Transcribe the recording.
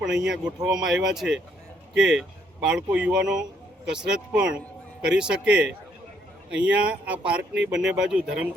પણ અહીંયા ગોઠવવામાં આવ્યા છે કે બાળકો, યુવાનો કસરત પણ કરી શકે. અહીંયા આ પાર્કની બંને બાજુ ધરમ.